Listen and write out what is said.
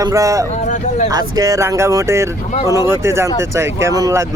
আমরা আজকে রাঙ্গামাটির অনুভূতি জানতে চাই, কেমন লাগলো?